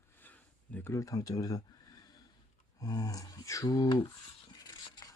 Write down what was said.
네, 끓을 탕자. 그래서 주.